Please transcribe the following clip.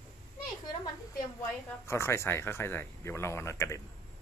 นี่คือน้ำมันที่เตรียมไว้ครับ ค่อยๆใส่ค่อยๆใส่เดี๋ยวเรามันกระเด็น